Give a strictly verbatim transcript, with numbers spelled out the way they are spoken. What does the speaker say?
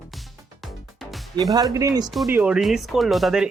Evergreen studio release করলো তাদের।